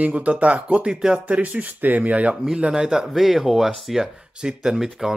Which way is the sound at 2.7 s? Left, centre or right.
Centre.